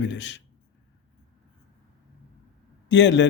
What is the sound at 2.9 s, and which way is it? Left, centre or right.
Speech, left.